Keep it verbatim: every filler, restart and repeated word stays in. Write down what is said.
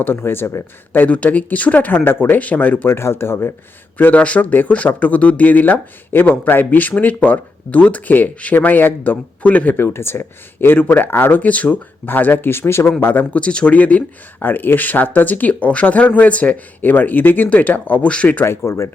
মতন হয়ে যাবে। তাই দুধটাকে কিছুটা ঠান্ডা করে সেমাইয়ের উপরে ঢালতে হবে। প্রিয় দর্শক, দেখুন সবটুকু দুধ দিয়ে দিলাম এবং প্রায় বিশ মিনিট পর দুধ খেয়ে সেমাই একদম ফুলে ফেপে উঠেছে। এর উপরে আরও কিছু ভাজা কিশমিশ এবং বাদাম কুচি ছড়িয়ে দিন। আর এর স্বাদটা যে কি অসাধারণ হয়েছে, এবার ঈদে কিন্তু এটা অবশ্যই ট্রাই করবেন।